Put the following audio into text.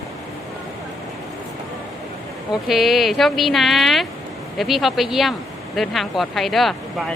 โอเค โชคดีนะ เดี๋ยวพี่เขาไปเยี่ยม เดินทางปลอดภัยเด้อ บาย.